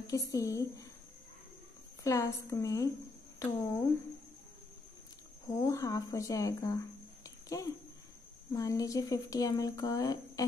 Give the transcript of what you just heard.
किसी फ्लास्क में, तो वो हाफ हो जाएगा। ठीक है, मान लीजिए 50 ml का।